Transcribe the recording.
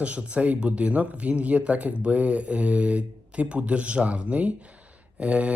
Що цей будинок, він є так якби типу державний.